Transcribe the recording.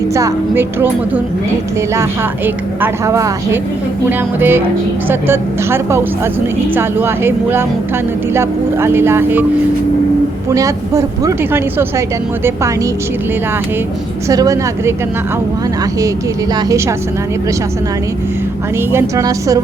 चा मेट्रोमधून घेतलेला हा एक आढावा आहे. पुण्यामध्ये सततधार पाऊस अजूनही चालू आहे. मुळा मुठा नदीला पूर आलेला आहे. पुण्यात भरपूर ठिकाणी सोसायट्यांमध्ये पाणी शिरलेलं आहे. सर्व नागरिकांना आव्हान आहे केलेलं आहे शासनाने, प्रशासनाने आणि यंत्रणा सर्व.